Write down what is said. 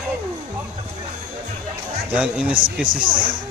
Dan ini spesies.